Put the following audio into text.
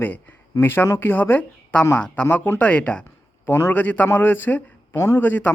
মেশানো কি হবে? তামা। তামা কোনটা? এটা 15 কেজি তামা রয়েছে। 15 কেজি তামা।